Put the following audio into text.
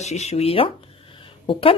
شي شوية. وكان.